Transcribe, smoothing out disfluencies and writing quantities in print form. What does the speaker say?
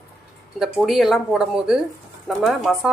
இந்த பொடியெல்லாம் போடும்போது நம்ம மசாலா.